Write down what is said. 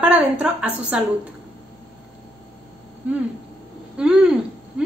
Para adentro, a su salud.